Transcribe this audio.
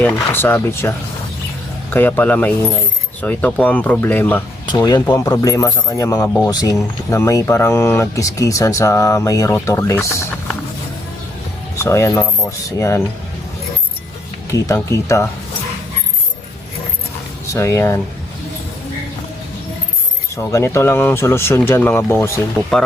Ayan, sasabit siya. Kaya pala maingay. So ito po ang problema. So yan po ang problema sa kanya mga bossing, na may parang nagkiskisan sa may rotor disc. So ayan mga boss, yan. Kitang kita. So ayan. So ganito lang ang solusyon dyan mga bossing. Para